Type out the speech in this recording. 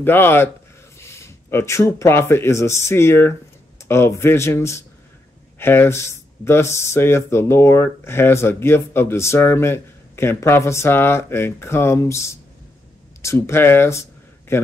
God. A true prophet is a seer of visions, has thus saith the Lord, has a gift of discernment, can prophesy and comes to pass, can